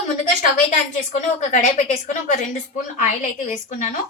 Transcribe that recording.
ముందుగా స్టవ్ అయితే ఆన్ చేసుకొని ఒక కడాయి పెట్టేసుకొని ఒక 2 స్పూన్ ఆయిల్ అయితే వేసుకున్నాను.